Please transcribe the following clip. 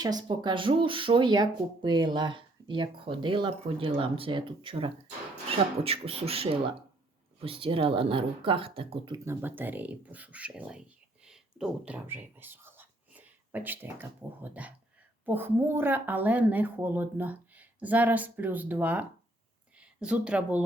Зараз покажу, що я купила, як ходила по ділам. Це я тут вчора шапочку сушила, постирала на руках, так отут на батареї посушила її. До утра вже й висохла. Бачите, яка погода. Похмура, але не холодно. Зараз +2. З утра було.